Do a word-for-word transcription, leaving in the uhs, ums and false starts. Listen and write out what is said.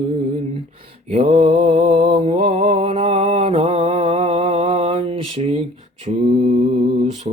영원한 안식 주소서.